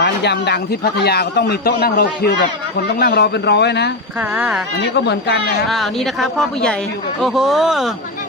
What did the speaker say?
ร้านยำดังที่พัทยาก็ต้องมีโต๊ะนั่งรอคิวแบบคนต้องนั่งรอเป็นร้อยนะ ค่ะ อันนี้ก็เหมือนกันนะครับ อ้าวนี่นะคะ พ่อผู้ใหญ่ โอ้โห